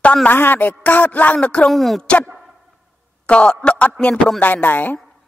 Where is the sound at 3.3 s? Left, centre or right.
Left.